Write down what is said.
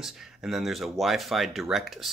And then there's a Wi-Fi Direct.